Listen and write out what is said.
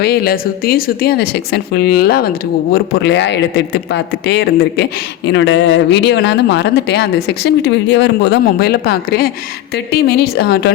இல்லை. சுற்றி சுற்றி அந்த செக்ஷன் ஃபுல்லாக வந்துட்டு ஒவ்வொரு பொருளையாக எடுத்து எடுத்து பார்த்துட்டே இருந்திருக்கேன். என்னோடய வீடியோவை நான் வந்து மறந்துட்டேன். அந்த செக்ஷன் விட்டு வெளியே வரும்போது தான் மொபைலில் பார்க்குறேன், 30 மினிட்ஸ்.